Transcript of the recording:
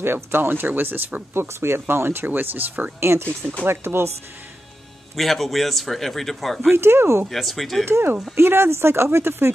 We have volunteer whizzes for books. We have volunteer whizzes for antiques and collectibles. We have a whiz for every department. We do. Yes, we do. We do. You know, it's like over at the food